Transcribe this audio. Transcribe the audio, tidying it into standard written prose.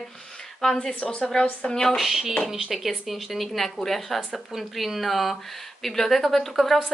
V-am zis, o să vreau să-mi iau și niște chestii, niște knick-knack-uri, așa, să pun prin bibliotecă, pentru că vreau să